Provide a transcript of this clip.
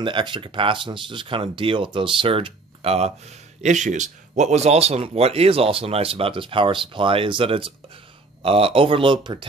The extra capacitance to just kind of deal with those surge issues. What is also nice about this power supply is that it's overload protected.